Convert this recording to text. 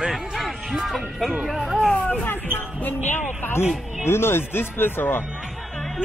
Do you know is this place or what?